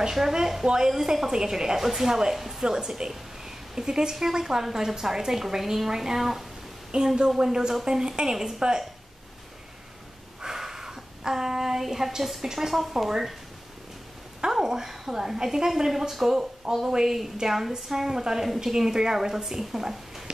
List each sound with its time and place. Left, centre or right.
0.1 s a woman's voice: centre
6.9 s speech: right
7.2 s speech: centre
10.4 s a sound: centre
11.8 s a woman's voice: centre
14.5 s a woman's voice: centre